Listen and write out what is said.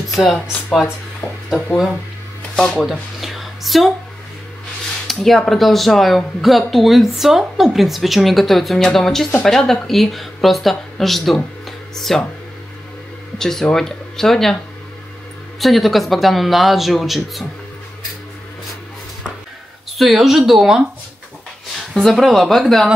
Спать в такую погоду. Все. Я продолжаю готовиться. Ну, в принципе, что мне готовиться? У меня дома чисто порядок и просто жду. Все. Что сегодня? Сегодня только с Богданом на джиу-джитсу. Все, я уже дома. Забрала Богдана.